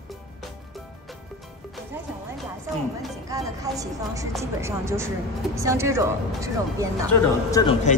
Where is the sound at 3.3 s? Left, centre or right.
Centre.